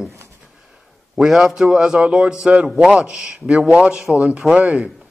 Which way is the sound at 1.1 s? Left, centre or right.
Centre.